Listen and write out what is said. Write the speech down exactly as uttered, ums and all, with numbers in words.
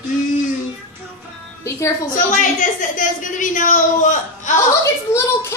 Mm. Be careful. Luigi. So wait, there's, there's gonna be no. Uh, Oh, look, it's little.